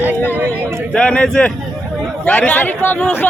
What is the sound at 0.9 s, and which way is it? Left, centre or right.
Speech, centre.